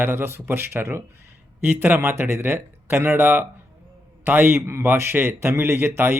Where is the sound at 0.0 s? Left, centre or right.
Right.